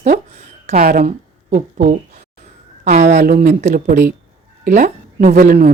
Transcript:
కారం, ఉప్పు, ఆవాలు, మెంతుల పొడి, ఇలా నువ్వుల నూనె.